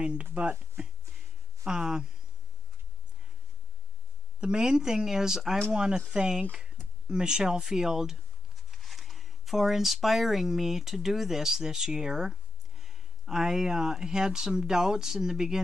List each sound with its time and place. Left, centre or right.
0.0 s speech: right
0.3 s speech: right
1.6 s speech: centre
4.4 s speech: centre